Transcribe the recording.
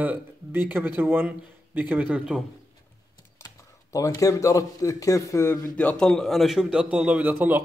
P capital 1، P capital 2. طبعا كيف بدي اطلع؟ أنا شو بدي اطلع؟ بدي اطلع.